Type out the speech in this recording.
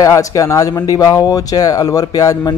आज के अनाज मंडी भाव हो, चाहे अलवर प्याज मंडी।